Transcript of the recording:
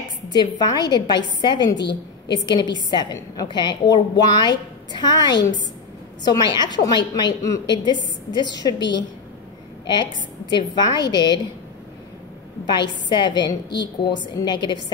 X divided by 70 is going to be 7, okay? Or y times, so this should be x divided by 7 equals negative